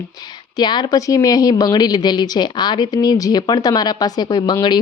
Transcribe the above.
ત્યાર પછી મેં અહીં બંગડી લીધેલી છે. આ રીતની જે પણ તમારા પાસે કોઈ બંગડી